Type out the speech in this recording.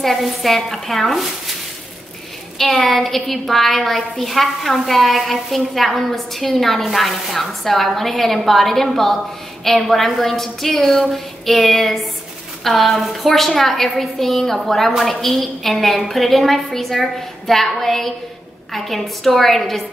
7 cents a pound. And if you buy like the half pound bag, I think that one was $2.99 a pound. So I went ahead and bought it in bulk. And what I'm going to do is portion out everything of what I want to eat and then put it in my freezer. That way I can store it and just